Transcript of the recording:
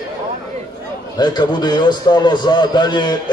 Neka bude i ostalo za dalje.